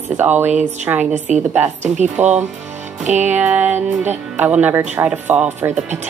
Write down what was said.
Is always trying to see the best in people, and I will never try to fall for the potential.